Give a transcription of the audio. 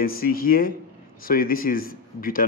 Can see here, so this is butanol.